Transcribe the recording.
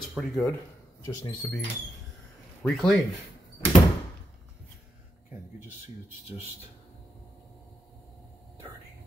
It's pretty good. Just needs to be recleaned. Again, you can just see it's just dirty.